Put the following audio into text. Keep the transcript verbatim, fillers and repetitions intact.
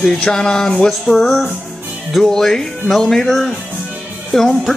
The Chinon Whisperer dual eight millimeter film.